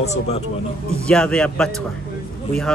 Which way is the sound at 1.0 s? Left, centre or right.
Centre.